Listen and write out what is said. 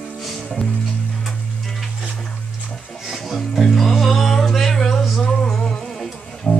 Oh, Arizona.